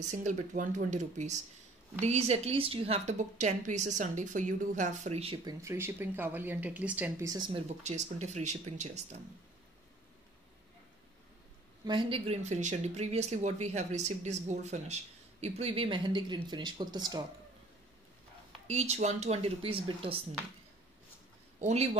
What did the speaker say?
Single bit ₹120. These at least you have to book 10 pieces అండి for you to have free shipping. Free shipping కావాలి అంటే at least 10 pieces మీరు book చేసుకుంటే free shipping చేస్తాము. Mehndi green finish అండి. Previously what we have received is gold finish. ఇప్పుడు ఇవి mehndi green finish, కొత్త stock. Each ₹120 bit వస్తుంది. ఓన్లీ.